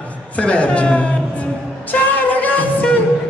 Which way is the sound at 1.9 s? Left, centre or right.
Left.